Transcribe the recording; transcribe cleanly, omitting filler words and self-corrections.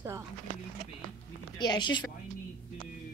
So, yeah, it's just.